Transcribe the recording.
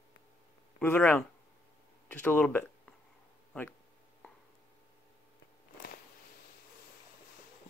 Move it around. Just a little bit. Like.